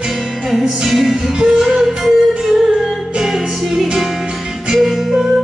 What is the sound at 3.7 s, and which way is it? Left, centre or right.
Music, centre.